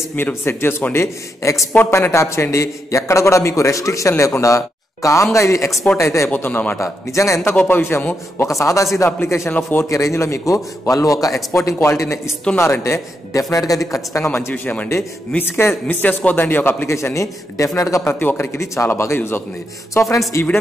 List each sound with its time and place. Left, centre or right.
0.3 s a man's voice: left
6.3 s a man's voice: left
6.8 s a man's voice: left
7.5 s a man's voice: left
8.5 s a man's voice: left
9.8 s a man's voice: left
14.1 s speech: left
14.5 s a man's voice: left
15.3 s a man's voice: left
16.8 s a man's voice: left
18.2 s speech: left
18.6 s speech: left
19.9 s a man's voice: left